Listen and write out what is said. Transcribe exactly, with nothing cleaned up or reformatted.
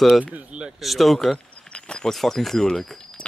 Uh, stoken wordt fucking gruwelijk.